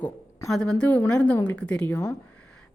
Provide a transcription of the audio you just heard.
அது வந்து உணர்ந்தவங்களுக்கு தெரியும்.